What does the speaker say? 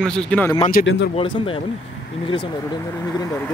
किनभने मान्छे डेन्जर बढेछ नि त यहाँ पनि, इमिग्रेसनहरू डेन्जर, इमिग्रेन्टहरू।